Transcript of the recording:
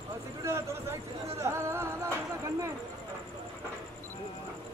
Security थोड़ा side.